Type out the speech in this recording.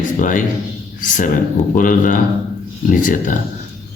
By 7, উপরে যা নিচে তা।